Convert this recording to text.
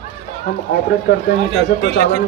हम ऑपरेट करते हैं, कैसे प्रचालन।